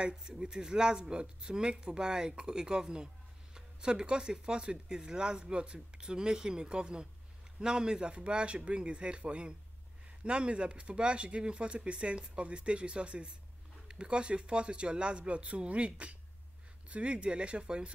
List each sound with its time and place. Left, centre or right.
0.0 s speech: centre